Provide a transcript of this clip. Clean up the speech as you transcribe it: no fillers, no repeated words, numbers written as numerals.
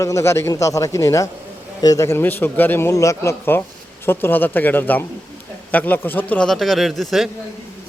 কিন্তু গাড়ি কিনি, তাছাড়া কিনি না। এই দেখেন মিশুক গাড়ি, মূল্য 1,70,000 টাকা এটার দাম, 1,70,000 টাকা রেট দিছে।